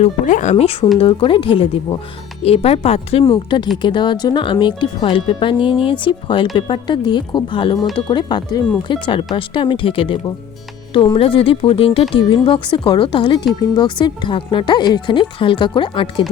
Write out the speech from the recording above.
উপরে আমি সুন্দর করে ঢেলে দিব। এবার পাত্রের মুখটা ঢেকে দেওয়ার জন্য আমি একটি ফয়েল পেপার নিয়ে নিয়েছি। ফয়েল পেপারটা দিয়ে খুব ভালো মতো করে পাত্রের মুখের চারপাশটা আমি ঢেকে দেব। তোমরা যদি পুডিংটা টিফিন বক্সে করো তাহলে টিফিন বক্সের ঢাকনাটা এখানে হালকা করে আটকে।